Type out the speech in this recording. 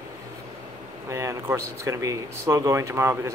And of course, it's going to be slow going tomorrow because